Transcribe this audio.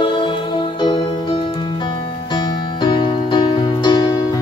(no speech)